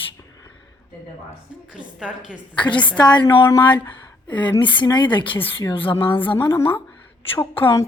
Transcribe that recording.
Dede varsın. Kristal kesti zaten. Kristal normal misinayı da kesiyor zaman zaman ama çok.